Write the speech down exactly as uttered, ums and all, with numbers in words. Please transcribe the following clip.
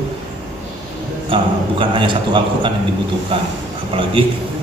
Uh, bukan hanya satu Al-Quran yang dibutuhkan, apalagi.